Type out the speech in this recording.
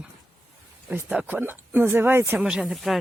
Ось так вона називається, може, я неправильно.